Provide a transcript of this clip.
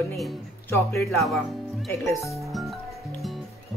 नहीं, chocolate lava eggless.